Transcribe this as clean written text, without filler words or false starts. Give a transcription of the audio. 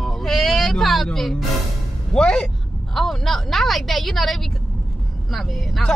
Hey, Poppy. What? Oh, no, not like that. You know they be. My bad. Not